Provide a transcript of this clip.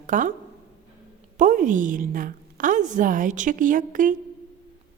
Яка? Повільна. А зайчик який?